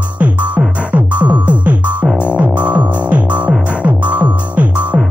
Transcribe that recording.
(no speech)